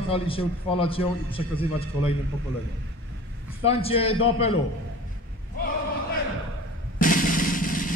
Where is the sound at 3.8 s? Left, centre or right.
Centre.